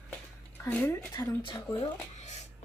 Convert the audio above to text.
가는 자동차고요.